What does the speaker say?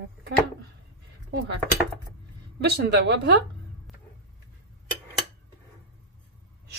هكا وهكا باش نذوبها.